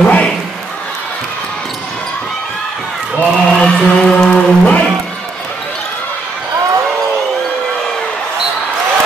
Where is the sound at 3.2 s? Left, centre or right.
Centre.